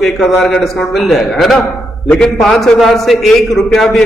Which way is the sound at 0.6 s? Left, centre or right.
Centre.